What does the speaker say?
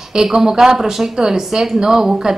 Como cada proyecto del SET, ¿no?, busca